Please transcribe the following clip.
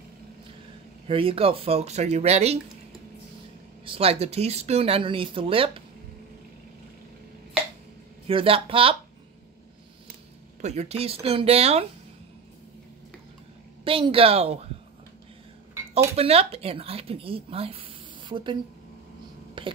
Here you go, folks. Are you ready? Slide the teaspoon underneath the lip. Hear that pop? Put your teaspoon down. Bingo! Open up and I can eat my flippin' pickle.